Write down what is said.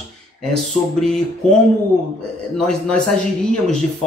sobre como nós agiríamos de